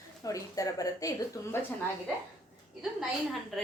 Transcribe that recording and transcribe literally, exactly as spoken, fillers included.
ನೋಡಿ, ಈ ಥರ ಬರುತ್ತೆ. ಇದು ತುಂಬ ಚೆನ್ನಾಗಿದೆ. ಇದು ನೈನ್ ಹಂಡ್ರೆಡ್.